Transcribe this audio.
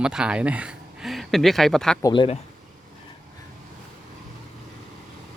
มาถ่ายเนี่ย ไม่มีใครประทักผมเลยเนี่ย